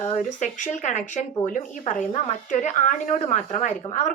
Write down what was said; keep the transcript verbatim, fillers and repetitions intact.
ഒരു sexual connection പോലും ഈ പറയുന്ന മറ്റൊരു ആണിനോട് മാത്രമായിരിക്കും. അവർ.